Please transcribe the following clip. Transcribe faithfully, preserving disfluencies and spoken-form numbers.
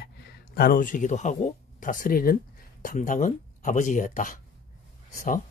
나눠주기도 하고 다스리는 담당은 아버지였다. 그래서.